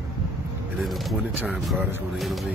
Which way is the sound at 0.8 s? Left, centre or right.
Centre.